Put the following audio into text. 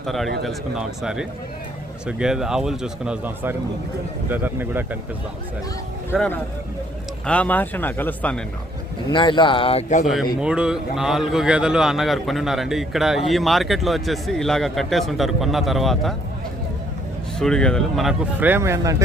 అడిగి తెలుసుకుందాం ఒకసారి. సో గేదె ఆవులు చూసుకుని వద్దాం ఒకసారి, బ్రదర్ని కూడా కనిపిద్దాం ఒకసారి. మహర్షి నా కలుస్తాను నిన్ను. సో ఈ 3-4 గేదెలు అన్నగారు కొని ఉన్నారండి. ఇక్కడ ఈ మార్కెట్లో వచ్చేసి ఇలాగ కట్టేసి ఉంటారు కొన్న తర్వాత సూడి గేదెలు. మనకు ఫ్రేమ్ ఏంటంటే.